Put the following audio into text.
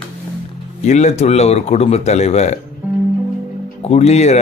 இல்லத்துள்ள ஒரு குடும்பத் தலைவர் குளியர்.